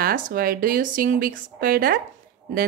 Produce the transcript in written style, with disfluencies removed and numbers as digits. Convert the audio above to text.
Asked, "Why do you sing, big spider?" Then